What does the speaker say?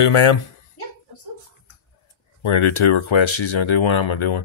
Ma'am? Yeah, absolutely. We're going to do two requests. She's going to do one. I'm going to do one.